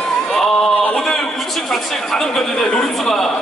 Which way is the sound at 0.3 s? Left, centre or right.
Centre.